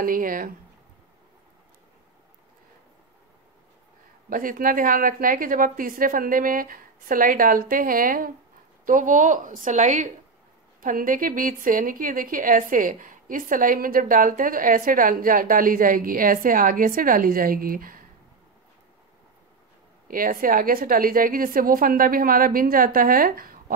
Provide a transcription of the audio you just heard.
है। बस इतना ध्यान रखना है कि जब आप तीसरे फंदे में सिलाई डालते हैं तो वो सिलाई फंदे के बीच से, यानी कि ये देखिए ऐसे इस सिलाई में जब डालते हैं तो ऐसे डाली जाएगी, ऐसे आगे से डाली जाएगी, ये ऐसे आगे से डाली जाएगी, जिससे वो फंदा भी हमारा बिन जाता है।